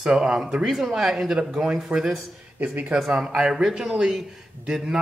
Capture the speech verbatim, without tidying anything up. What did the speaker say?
So um, the reason why I ended up going for this is because um, I originally did not.